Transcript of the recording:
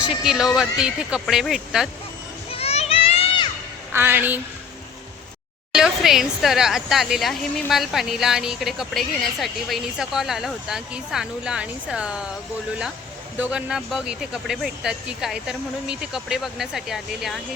असे किलोवरती इथे कपडे भेटतात. आणि हॅलो फ्रेंड्स, तर आता आलेले आहे मी मालपाणीला आणि इकडे कपडे घेण्यासाठी. वहिनीचा कॉल आला होता की सानूला आणि गोलूला दोघांना बघ इथे कपडे भेटतात की काय, तर म्हणून मी इथे कपडे बघण्यासाठी आलेले आहे.